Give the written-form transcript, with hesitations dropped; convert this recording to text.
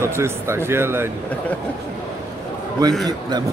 Soczysta zieleń. Błękitne.